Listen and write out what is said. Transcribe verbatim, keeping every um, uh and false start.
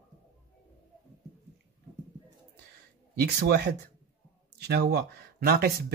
X واحد شنو هو؟ ناقص.